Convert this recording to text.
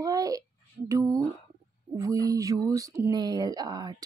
Why do we use nail art?